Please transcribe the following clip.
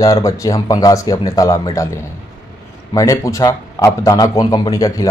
बच्चे हम पंगास के अपने तालाब में डाले हैं। मैंने पूछा आप दाना कौन कंपनी का खिला